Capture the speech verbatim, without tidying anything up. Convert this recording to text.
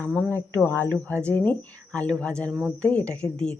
সামান্য একটু আলু ভাজে নিই, আলু ভাজার মধ্যেই এটাকে দিয়ে।